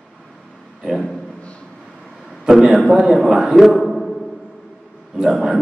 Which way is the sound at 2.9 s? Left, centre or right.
Centre.